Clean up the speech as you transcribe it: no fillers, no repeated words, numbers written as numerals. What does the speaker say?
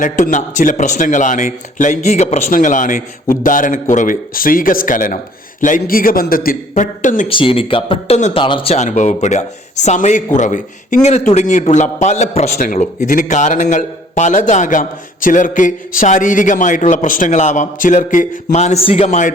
അലട്ടുന്ന ചില പ്രശ്നങ്ങളാണ്, ലൈംഗിക പ്രശ്നങ്ങളാണ് ഉദ്ധാരണക്കുറവ്, ശീഘ്രസ്ഖലനം, ലൈംഗിക ബന്ധത്തിൽ പെട്ടെന്ന് ക്ഷീണിക്കുക, പെട്ടെന്ന് തളർച്ച അനുഭവപ്പെടുക, സമയക്കുറവ്, ഇങ്ങനെ തുടങ്ങിയിട്ടുള്ള പല പ്രശ്നങ്ങളും. ഇതിന് കാരണങ്ങൾ പലതാകാം. ചിലർക്ക് ശാരീരികമായിട്ടുള്ള പ്രശ്നങ്ങളാവാം, ചിലർക്ക് മാനസികമായിട്ടുള്ള.